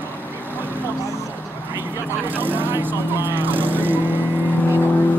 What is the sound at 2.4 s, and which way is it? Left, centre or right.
Vehicle, right.